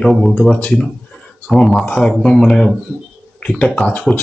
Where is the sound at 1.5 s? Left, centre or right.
Centre.